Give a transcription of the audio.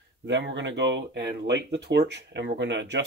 Then we're going to go and light the torch, and we're going to adjust.